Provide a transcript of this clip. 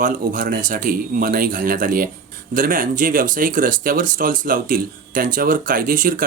उभारण्यासाठी मनाई घालण्यात आली आहे. दरम्यान, जे व्यावसायिक रस्त्यावर स्टॉल्स लावतील त्यांच्यावर कायदेशीर.